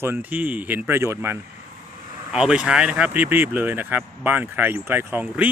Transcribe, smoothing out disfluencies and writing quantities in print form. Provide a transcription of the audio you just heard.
คนที่เห็นประโยชน์มัน เอาไปใช้นะครับรีบๆเลยนะครับ บ้านใครอยู่ใกล้คลองรี